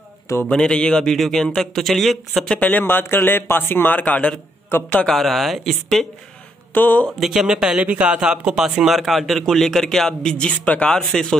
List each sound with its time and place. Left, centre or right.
0.5 s a man's voice: centre
2.5 s speech: left
2.8 s a man's voice: left
5.0 s a man's voice: centre
6.7 s speech: left
7.2 s speech: centre
7.8 s a man's voice: right; by 10.3 s centre
10.3 s speech: centre
11.0 s a man's voice: centre